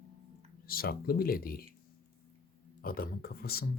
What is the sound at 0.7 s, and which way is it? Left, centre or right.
Speech, left.